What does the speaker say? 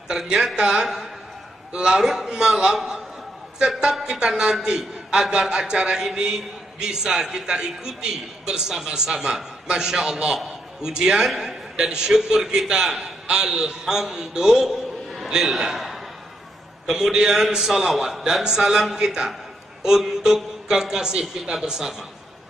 Ternyata larut malam tetap kita nanti agar acara ini bisa kita ikuti bersama-sama. Masya Allah, pujian dan syukur kita, alhamdulillah. Kemudian salawat dan salam kita untuk kekasih kita bersama,